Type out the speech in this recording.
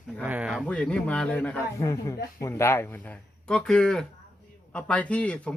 นี่ครับถามผู้ใหญ่นิ่มมาเลยนะครับ หุ่นได้หุ่นได้ ก็คือเอาไปที่สม